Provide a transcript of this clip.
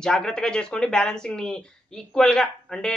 జాగ్రత్తగా చేసుకోండి. బ్యాలెన్సింగ్ని ఈక్వల్గా అంటే.